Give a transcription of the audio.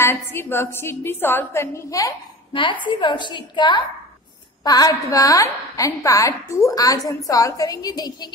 Maths की worksheet भी solve करनी है। मैथ्स की वर्कशीट का part 1 and part 2 आज हम सॉल्व करेंगे। देखेंगे।